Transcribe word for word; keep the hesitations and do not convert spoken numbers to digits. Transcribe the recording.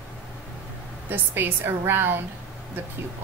the space around the pupil.